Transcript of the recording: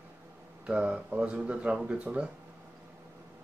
და ყველაზე მეტად რა მოგეწონა?